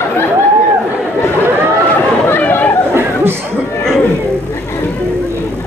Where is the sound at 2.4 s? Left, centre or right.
Left.